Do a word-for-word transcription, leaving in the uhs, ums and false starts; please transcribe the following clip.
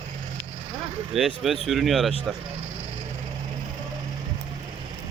Resmen sürünüyor araçlar.